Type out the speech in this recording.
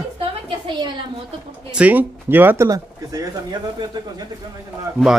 Tome que se lleve la moto porque... Sí, llévatela. Que se lleve esa mierda, pero yo estoy consciente que yo no hice nada. Va.